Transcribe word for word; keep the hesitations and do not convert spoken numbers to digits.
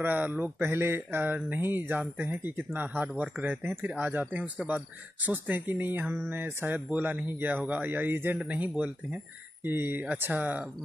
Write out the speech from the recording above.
लोग पहले नहीं जानते हैं कि कितना हार्ड वर्क रहते हैं, फिर आ जाते हैं, उसके बाद सोचते हैं कि नहीं, हमें शायद बोला नहीं गया होगा या एजेंट नहीं बोलते हैं कि अच्छा।